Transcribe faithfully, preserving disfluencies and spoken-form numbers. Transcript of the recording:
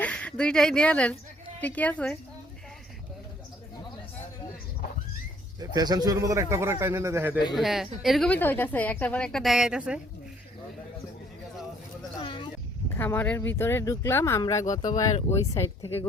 দুইটাই নিয়ে নেন, ঠিকই আছে। ফ্যাশন শোর মতন একটা পর একটা এনে দেখাই দেয়। হ্যাঁ, এরকমই তো হইতাছে, একটা পর একটা দেখাইতেছে। খামারের ভিতরে ঢুকলাম আমরা, গতবার ওই সাইড থেকে।